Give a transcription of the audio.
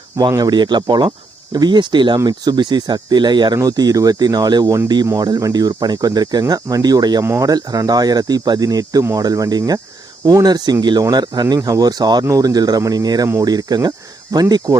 வாங்க வீடியோக்குள்ள போகலாம். விஎஸ்டியில் மிட்சுபிசி சக்தியில் 224 1D model வண்டி விற்பனைக்கு வந்திருக்குங்க. வண்டியுடைய மாடல் 2018 மாடல் வண்டிங்க. Owner single owner, running hours 600 சில்லரை மணி நேரம் ஓடி இருக்குங்க. வண்டி.